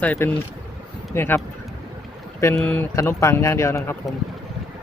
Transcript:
ใส่เป็น นี่ครับ เป็นขนมปังอย่างเดียวนะครับผม